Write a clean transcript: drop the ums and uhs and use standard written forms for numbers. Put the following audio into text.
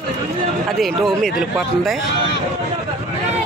అదేంటో మెదిలిపోతుంది.